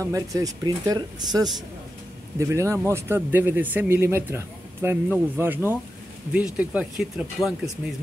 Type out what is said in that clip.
Mercedes Sprinter с дебелина моста 90 мм. Това е много важно. Виждате каква хитра планка сме.